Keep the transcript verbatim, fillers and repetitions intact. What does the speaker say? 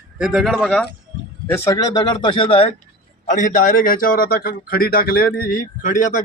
हे दगड बघा, हे सगळे दगड तसेच आहेत आणि हे डायरेक्ट ह्याच्यावर आता ख- खडी टाकली आणि ही खडी आता.